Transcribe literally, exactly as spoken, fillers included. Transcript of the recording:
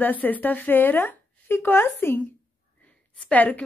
Da sexta-feira ficou assim. Espero que